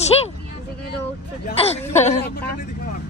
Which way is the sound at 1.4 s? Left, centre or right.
Centre.